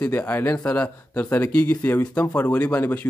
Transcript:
د آیرلنډ سره ترسره کیږي، چې 21 فروري باندې به.